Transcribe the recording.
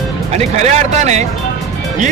आणि खऱ्या अर्थाने ही